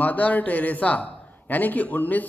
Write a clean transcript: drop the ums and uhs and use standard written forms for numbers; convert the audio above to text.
mother Teresa यानी कि